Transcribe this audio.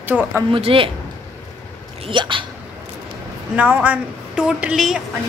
तो अब मुझे या now I am totally.